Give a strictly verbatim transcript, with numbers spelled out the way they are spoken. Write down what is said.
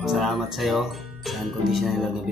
Salamat sa iyo sa unconditional love na.